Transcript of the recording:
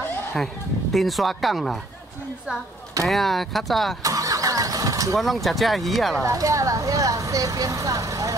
嘿，金沙港啦。金沙。哎呀，较早我拢食这鱼仔啦。遐啦，遐啦，西边上。